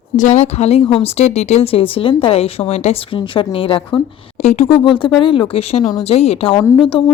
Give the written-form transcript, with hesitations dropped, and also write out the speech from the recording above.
যারা খালিং homestay detail চেয়েছিলেন তারা এই সময়টা স্ক্রিনশট নিয়ে রাখুন। এইটুকু বলতে পারি, লোকেশন অনুযায়ী এটা অন্যতম।